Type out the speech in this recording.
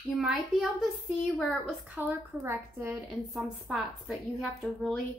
You might be able to see where it was color corrected in some spots, but you have to really